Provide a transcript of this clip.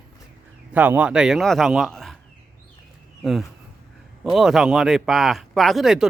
เท่าเงาะได้หยังเนาะเท่าเงาะ เออ โอ้เท่าเงาะได้ปลาปลาคือได้ตัว